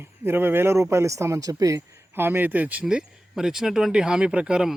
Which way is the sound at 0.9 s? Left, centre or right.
Right.